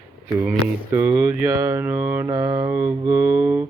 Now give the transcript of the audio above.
তুমি তো জানো না গো।